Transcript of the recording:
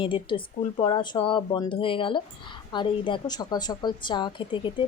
মেয়েদের তো স্কুল পড়া সব বন্ধ হয়ে গেল। আর এই দেখো সকাল সকাল চা খেতে খেতে।